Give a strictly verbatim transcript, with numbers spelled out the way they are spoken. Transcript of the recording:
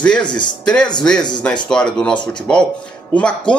Vezes, três vezes na história do nosso futebol, uma